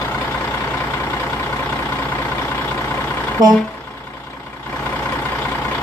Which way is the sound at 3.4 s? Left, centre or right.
Right.